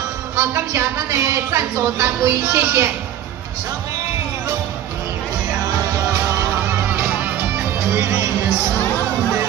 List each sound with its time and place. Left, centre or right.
0.4 s a woman's voice: right
6.1 s music: right